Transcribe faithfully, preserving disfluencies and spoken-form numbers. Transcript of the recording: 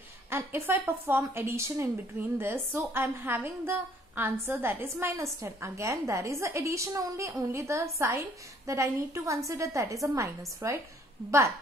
And if I perform addition in between this, so I'm having the answer that is minus ten. Again, there is an addition only, only the sign that I need to consider, that is a minus, right? But